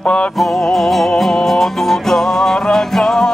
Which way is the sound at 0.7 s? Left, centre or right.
Centre.